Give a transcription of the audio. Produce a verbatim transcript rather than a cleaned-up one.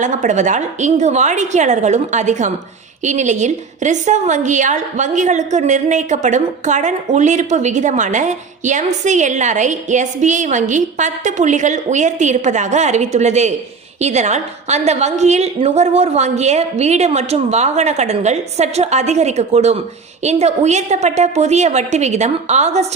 வழங்கப்படுவதால் இங்கு வாடிக்கையாளர்களும் அதிகம். இந்நிலையில் ரிசர்வ் வங்கியால் வங்கிகளுக்கு நிர்ணயிக்கப்படும் கடன் உள்ளிருப்பு விகிதமான எம்சிஎல்ஆரை எஸ்பிஐ வங்கி பத்து புள்ளிகள் உயர்த்தி இருப்பதாக அறிவித்துள்ளது. இதனால் அந்த வங்கியில் நுகர்வோர் வாங்கிய வீடு மற்றும் வாகன கடன்கள் சற்று அதிகரிக்கக்கூடும். இந்த உயர்த்தப்பட்ட புதிய வட்டி விகிதம் ஆகஸ்ட்.